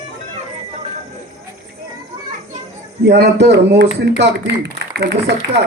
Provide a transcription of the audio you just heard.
यानंतर मोहसिन कागदी यांचा सत्कार.